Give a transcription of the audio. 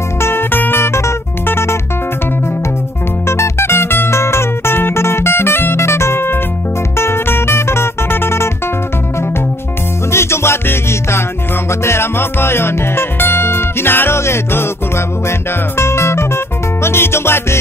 Ondicho mbwate gita nigongotera moko yone kinaro geto kurwa bugwendo. Ondicho mbwate.